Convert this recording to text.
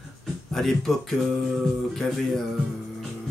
À l'époque qu'avait.